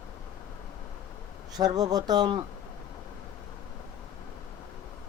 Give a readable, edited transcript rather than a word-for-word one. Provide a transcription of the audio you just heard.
সর্বপ্রথম।